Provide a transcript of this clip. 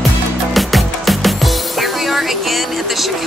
Here we are again at the Chicago.